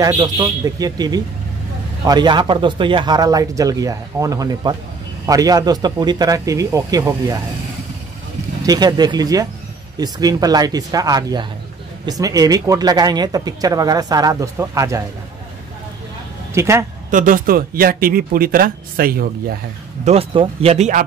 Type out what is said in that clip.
है दोस्तों, देखिए टीवी, और यहाँ पर दोस्तों यह हरा लाइट जल गया है ऑन होने पर, और यह दोस्तों पूरी तरह टीवी ओके हो गया है। ठीक है, देख लीजिए स्क्रीन पर लाइट इसका आ गया है। इसमें AV code लगाएंगे तो पिक्चर वगैरह सारा दोस्तों आ जाएगा। ठीक है, तो दोस्तों यह टीवी पूरी तरह सही हो गया है। दोस्तों यदि आप